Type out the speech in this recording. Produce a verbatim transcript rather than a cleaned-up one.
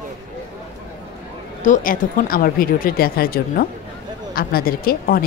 তো এতক্ষণ আমার ভিডিওটি দেখার জন্য আপনাদেরকে অনেক।